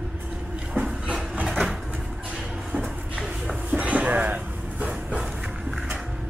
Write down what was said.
谢谢。